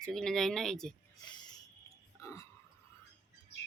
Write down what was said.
কিনা জানি না, এই যে।